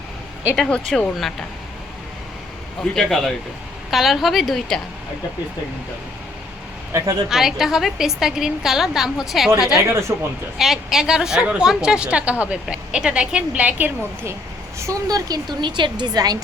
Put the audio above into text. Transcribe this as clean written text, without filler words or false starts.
এটা হচ্ছে ওড়নাটা। দুইটা কালার এটা। কালার হবে দুইটা। একটা পেস্তা গ্রিন কালার, 1000। আরেকটা হবে পেস্তা গ্রিন কালার, দাম হচ্ছে সরি, 1000 1150। 1150 টাকা হবে প্রায়। এটা দেখেন ব্ল্যাকের মধ্যে সুন্দর কিন্তু নিচের ডিজাইন।